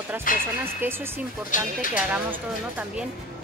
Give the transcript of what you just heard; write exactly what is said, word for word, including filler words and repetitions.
Otras personas, que eso es importante que hagamos todos, ¿no? También.